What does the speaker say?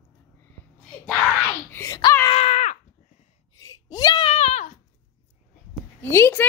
Die! Ah! Yeah! Yeet.